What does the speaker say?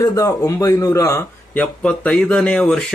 1975ನೇ ವರ್ಷ.